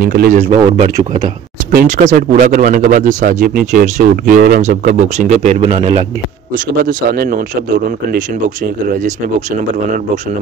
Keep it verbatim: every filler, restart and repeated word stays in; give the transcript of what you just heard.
के लिए जज्बा और बढ़ चुका था। स्प्रिंट्स का सेट पूरा करवाने के बाद उस्ताद जी अपनी चेयर से उठ गए और हम सबका बॉक्सिंग के पेयर बनाने लग गए। उसके बाद उस्ताद ने नॉन स्टॉप दो round condition boxing करवाई, जिसमें boxer number one और बॉक्सर।